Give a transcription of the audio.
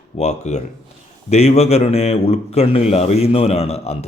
വാക്കുകൾ. ദൈവകരുണയെ ഉൾക്കണ്ണിൽ അറിയുന്നവനാണ് അന്ധൻ.